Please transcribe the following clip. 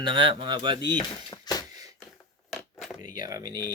Na nga mga buddy. Binigyan kami ni